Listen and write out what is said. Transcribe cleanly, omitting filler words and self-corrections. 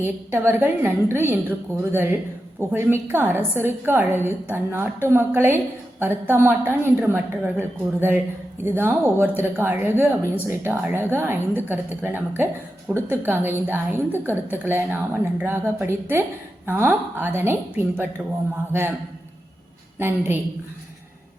கேட்டவர்கள் நன்று என்று கூறுதல், புகழ்மிக்க அரசருக்கு அழகு, தன் நாட்டு மக்களை வருத்தமாட்டான் என்று மற்றவர்கள் கூறுதல். இதுதான் ஒவ்வொருத்தருக்கும் அழகு அப்படின்னு சொல்லிட்டு அழகாக ஐந்து கருத்துக்களை நமக்கு கொடுத்துருக்காங்க. இந்த ஐந்து கருத்துக்களை நாம் நன்றாக படித்து நாம் அதனை பின்பற்றுவோமாக. நன்றி.